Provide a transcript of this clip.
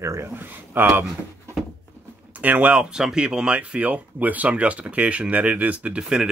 Area. And well, some people might feel, with some justification, that it is the definitive